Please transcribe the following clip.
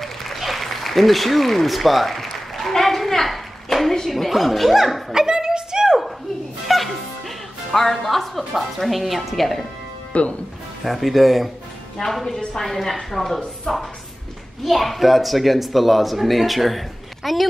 Yes. In the shoe spot. Imagine that. In the shoe bin. Look in there. Caleb, I found yours too. Yes. Our lost flip-flops were hanging out together. Boom. Happy day. Now we could just find a match for all those socks. Yeah. That's against the laws of nature. A new